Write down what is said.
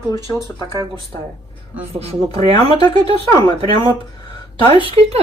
Получилась вот такая густая. Слушай, ну прямо так это самое, прямо тайский.